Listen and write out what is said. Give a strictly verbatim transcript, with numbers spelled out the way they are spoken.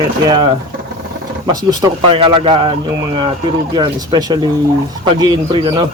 Kaya mas gusto ko pa alagaan yung mga Peruvian, especially pag i-inbreed, ano.